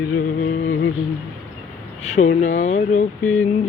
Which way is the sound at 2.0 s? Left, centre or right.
Left.